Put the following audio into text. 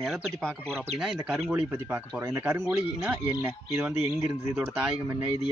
எதை பற்றி பார்க்க போகிறோம் அப்படின்னா இந்த கருங்கோழி பற்றி பார்க்க போகிறோம். இந்த கருங்கோழினா என்ன, இது வந்து எங்கே இருந்தது, இதோட தாயகம் என்ன, இது